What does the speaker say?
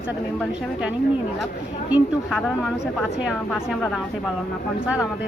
Panchayat member হিসেবে training নিয়ে নিলাম, কিন্তু সাধারণ মানুষের পাশে আমরা দাঁড়াতে পারলাম না। পঞ্চায়েত আমাদের।